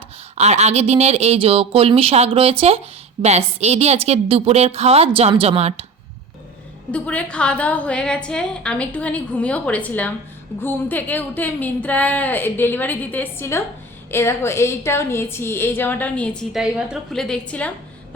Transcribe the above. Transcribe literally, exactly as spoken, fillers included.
আর আগের দিনের এই যে কলমি শাক রয়েছে, ব্যাস এই দিয়ে আজকে দুপুরের খাওয়া জমজমাট। দুপুরের খাওয়া দাওয়া হয়ে গেছে। আমি একটুখানি ঘুমিয়েও পড়েছিলাম। ঘুম থেকে উঠে মিন্ত্রা ডেলিভারি দিতে এসেছিলো। এ দেখো, এইটাও নিয়েছি, এই জামাটাও নিয়েছি, তাই মাত্র খুলে দেখছিলাম।